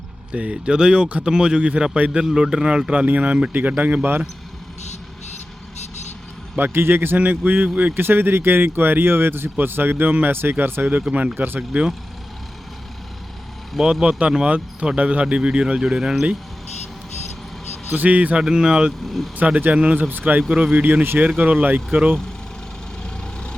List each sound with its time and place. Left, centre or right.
0.3 s speech: centre
6.6 s speech: right
13.7 s speech: centre
17.8 s a man's voice: right
18.4 s speech: centre
19.0 s speech: centre
19.5 s a man's voice: right